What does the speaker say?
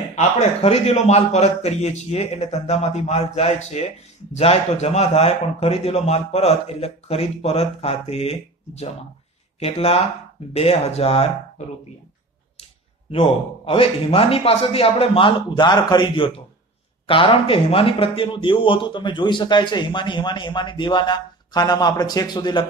આપણે ખરીદેલો માલ પરત કરીએ છીએ, એટલે ધંધામાંથી માલ જાય છે, જાય તો જમા થાય, પણ ખરીદેલો માલ પરત એટલે ખરીદ પરત ખાતે જમા. કેટલા? 2000 રૂપિયા. જો હવે હિમાની પાસેથી આપણે માલ ઉધાર ખરીદ્યો હતો, કારણ કે હિમાની પ્રત્યેનું દેવું હતું. તમે જોઈ શકાય છે હિમાની, હિમાની, હિમાની દેવાના ખાનામાં આપણે છેક સુધી.